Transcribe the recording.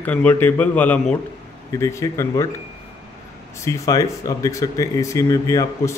Convertible वाला mode, ये देखिए कन्वर्ट C5, आप देख सकते हैं AC में भी आपको।